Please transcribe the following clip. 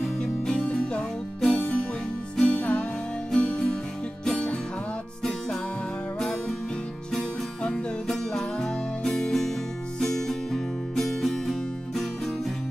You meet the Gold Dust Twins tonight. You get your heart's desire. I will meet you under the lights.